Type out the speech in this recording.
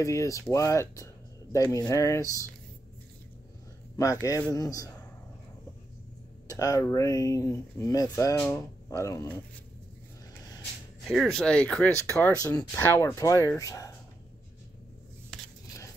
White, Damian Harris, Mike Evans, Tyrone Methal, I don't know. Here's a Chris Carson Power Players.